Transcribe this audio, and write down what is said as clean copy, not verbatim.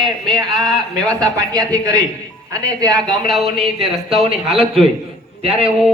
મેં આ મેવાસા પાટિયાથી કરી અને જે આ ગામડાઓની જે રસ્તાઓની હાલત જોઈ ત્યારે હું.